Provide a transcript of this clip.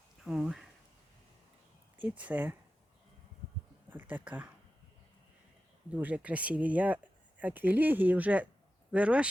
О, і це отака. Дуже красиві. Я аквілегії вже вирощую.